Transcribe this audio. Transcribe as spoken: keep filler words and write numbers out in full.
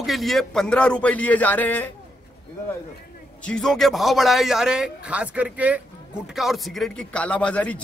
के लिए पंद्रह रुपए लिए जा रहे हैं, चीजों के भाव बढ़ाए जा रहे हैं, खास करके गुटखा और सिगरेट की कालाबाजारी।